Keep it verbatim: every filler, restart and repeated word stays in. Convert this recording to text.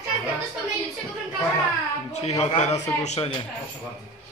Dostał najlepszego bramkarza. Cicho, teraz ogłoszenie. Proszę bardzo.